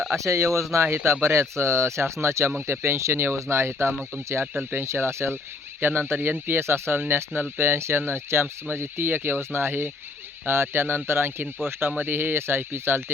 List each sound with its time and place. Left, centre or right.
0.2 s speech: right